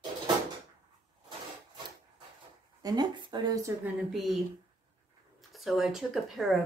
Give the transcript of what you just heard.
The next photos are going to be, so I took a pair